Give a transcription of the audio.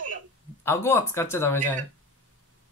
顎は使っちゃダメじゃない？